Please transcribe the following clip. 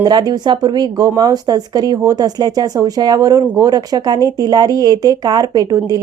15 दिवसापूर्वी गोमांस तस्करी होत असल्याच्या संशयावरून गोरक्षकांनी तिलारी येथे कार पेटवून दिली.